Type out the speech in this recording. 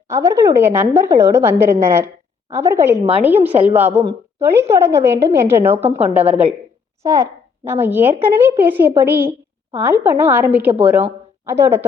அவர்களுடைய நண்பர்களோடு வந்திருந்தனர். அவர்களில் மணியும் செல்வாவும் தொழில் தொடங்க வேண்டும் என்ற நோக்கம் கொண்டவர்கள். சார், நாம ஏற்கனவே பேசியபடி பால் பண்ண ஆரம்பிக்க போகிறோம். அதோட